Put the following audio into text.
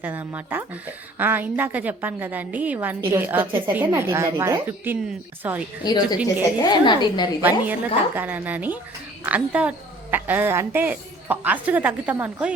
అనమాట. అంతే. ఇందాక చెప్పాను కదండి, 1 ఈ రోజుకి వచ్చేసి అయితే నా డిన్నర్ ఇదే. 15, సారీ, 15 ఈరోజు వచ్చేసి అయితే కేజీస్ నా డిన్నర్ ఇదే. 1 ఇయర్లో తగ్గానని. అంత అంటే ఫాస్ట్గా తగ్గుతాం అనుకో.